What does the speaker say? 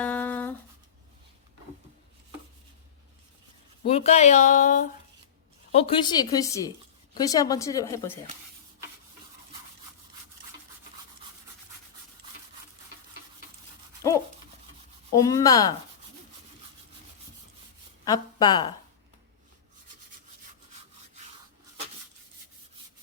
뭘까요? 글씨, 글씨. 글씨 한번 해보세요. 어? 엄마, 아빠.